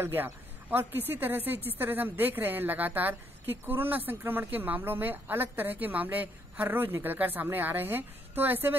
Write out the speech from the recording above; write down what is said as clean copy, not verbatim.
गया। और किसी तरह से जिस तरह से हम देख रहे हैं लगातार कि कोरोना संक्रमण के मामलों में अलग तरह के मामले हर रोज निकलकर सामने आ रहे हैं, तो ऐसे में।